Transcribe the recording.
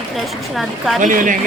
ಶಿಕ್ಷಣಾಧಿಕಾರಿ.